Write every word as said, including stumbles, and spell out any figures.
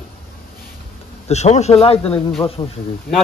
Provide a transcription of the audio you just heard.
তো সমস্যা হলে আইতেন একদিন পর, সমস্যা কি? না।